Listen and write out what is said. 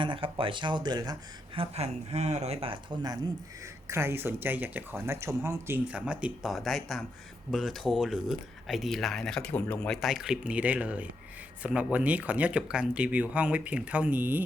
นะครับ ปล่อยเช่าเดือนละ 5,500 บาทเท่านั้น ใครสนใจอยากจะขอนัดชมห้องจริง สามารถติดต่อได้ตามเบอร์โทรหรือ ID Line นะครับที่ผมลงไว้ใต้คลิปนี้ได้เลยสำหรับวันนี้ขออนุญาตจบการรีวิวห้องไว้เพียงเท่านี้